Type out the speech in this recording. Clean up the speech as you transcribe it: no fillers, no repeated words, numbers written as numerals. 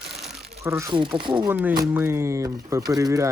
Хорошо упакований, ми перевіряємо.